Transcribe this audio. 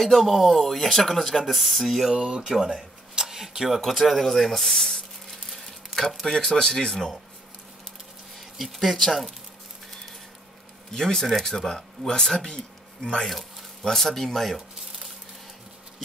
い、どうも、夜食の時間ですよ。今日はこちらでございます。カップ焼きそばシリーズの一平ちゃん夜店の焼きそばわさびマヨ、わさびマヨ。